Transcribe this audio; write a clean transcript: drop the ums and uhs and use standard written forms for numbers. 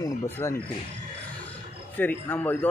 3 bus தான் நிற்கிது. சரி, நம்ம இதோட.